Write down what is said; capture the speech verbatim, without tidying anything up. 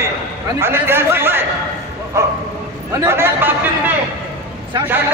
आणि त्याशिवाय अनेक बाबतीत.